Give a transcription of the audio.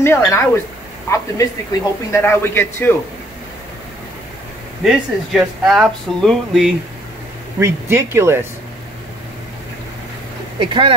Mil, and I was optimistically hoping that I would get two. This is just absolutely ridiculous. It kind of